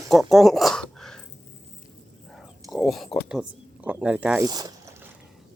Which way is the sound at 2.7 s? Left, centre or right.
Centre.